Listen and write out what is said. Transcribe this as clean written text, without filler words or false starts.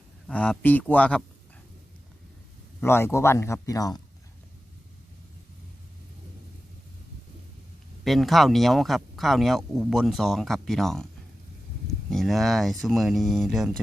ปีกว่าครับ100 กว่าวันครับพี่น้อง เป็นข้าวเหนียวครับ ข้าวเหนียวอุบล2ครับพี่น้อง นี่เลยซุมือนี้เริ่มจะ